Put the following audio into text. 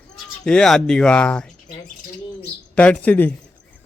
A Adibhai tight CD.